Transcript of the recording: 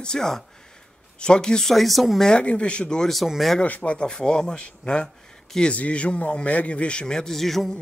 Só que isso aí são mega investidores, são megas plataformas, né, que exigem um mega investimento, exigem um